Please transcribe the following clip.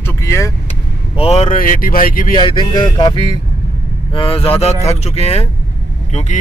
चुकी है और एटी भाई की भी I think काफ़ी ज़्यादा थक चुके हैं, क्योंकि।